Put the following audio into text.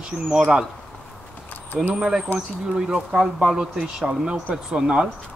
Și în moral. În numele Consiliului Local Balotești și al meu personal,